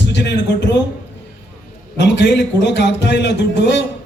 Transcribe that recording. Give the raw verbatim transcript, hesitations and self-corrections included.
ಸೂಚನೆಯನ್ನು ಕೊಟ್ಟರು, ನಮ್ಮ ಕೈಯಲ್ಲಿ ಕೊಡೋಕೆ ಆಗ್ತಾ ಇಲ್ಲ ದುಡ್ಡು.